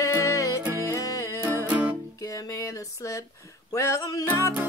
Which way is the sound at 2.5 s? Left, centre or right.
Left.